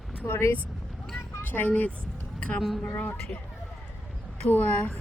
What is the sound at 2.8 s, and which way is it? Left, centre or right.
Speech, left.